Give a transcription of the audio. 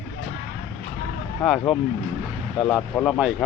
พาชมตลาดผลไม้ครับ